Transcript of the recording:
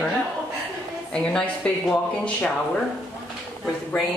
And your nice big walk-in shower with rain.